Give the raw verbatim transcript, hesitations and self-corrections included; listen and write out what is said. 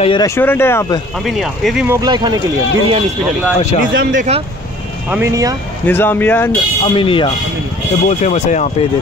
ये रेस्टोरेंट है यहाँ पे। अमीनिया, ये भी मोगलाई खाने के लिए, बिरयानी स्पेशली। अच्छा। निजाम देखा, अमीनिया, निज़ामिया एंड अमीनिया, ये बहुत फेमस है यहाँ पे।